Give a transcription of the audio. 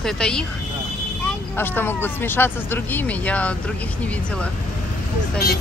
Это их? А что, могут смешаться с другими? Я других не видела.